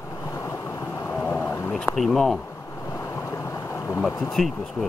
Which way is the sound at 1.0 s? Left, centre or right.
Left.